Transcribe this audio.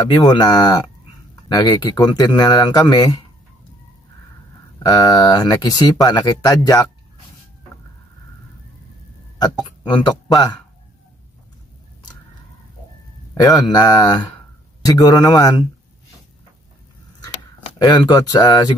Sabi mo na nakikikontent na lang kami, nakisipa, nakitadyak, at untok pa. Ayun, na siguro naman, ayun coach,